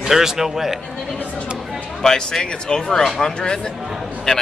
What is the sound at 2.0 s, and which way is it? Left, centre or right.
Speech, centre.